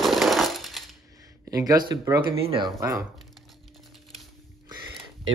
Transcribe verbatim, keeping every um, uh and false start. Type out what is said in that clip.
It goes to Broken Mino. Wow.